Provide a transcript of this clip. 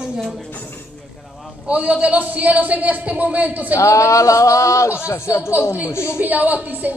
Mañana. Oh Dios de los cielos, en este momento, Señor, venimos con un corazón contrito y humillado a ti, Señor.